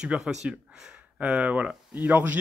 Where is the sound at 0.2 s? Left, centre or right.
Centre.